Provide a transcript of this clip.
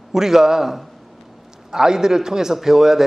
우리가 아이들을 통해서 배워야